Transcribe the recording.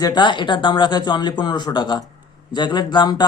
যেটা, এটার দাম রাখা হয়েছে অনলি 1500 টাকা। জ্যাকলেট দামটা।